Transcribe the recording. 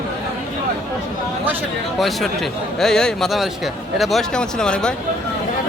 65। এই এই মাথা মারিস কে? এটা বয়স কেমন ছিল মানিক ভাই?